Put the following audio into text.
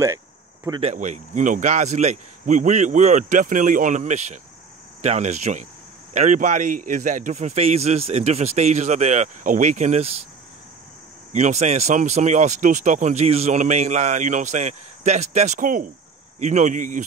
Elect. Put it that way. You know, God's elect. We are definitely on a mission down this joint. Everybody is at different phases and different stages of their awakeness. You know what I'm saying? Some of y'all still stuck on Jesus on the main line. You know what I'm saying? That's cool. You know,